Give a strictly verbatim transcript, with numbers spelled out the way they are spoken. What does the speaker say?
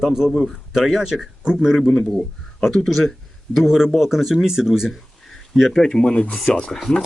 Там зловив троячок, крупної риби не було. А тут уже друга рибалка на цьому місці, друзі. І опять у мене десятка. Ну,